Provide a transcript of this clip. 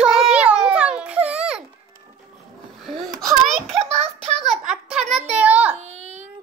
저기 엄청 큰 헐크버스터가 나타났대요.